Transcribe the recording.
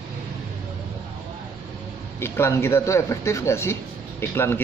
Iklan kita tuh efektif nggak sih? Iklan.